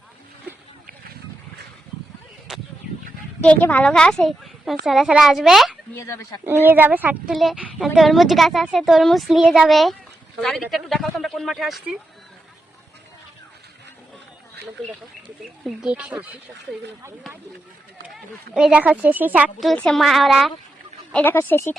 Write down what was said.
কে কে ভালো খাও সেই সারা সারা আসবে, নিয়ে যাবে শাক। নিয়ে যাবে শাক তুলে। তরমুজ গাছ আছে, তরমুজ নিয়ে যাবে। চারিদিকটা একটু দেখাও তো আমরা কোন মাঠে আসছি। দেখি, এই দেখো শেষি শাক তুলছে মা ওরা। এই দেখো শেষি।